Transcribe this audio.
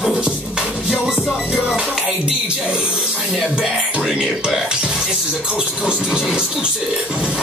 Yo, what's up, girl? Hey, DJ, bring that back. Bring it back. This is a Coast to Coast DJ exclusive.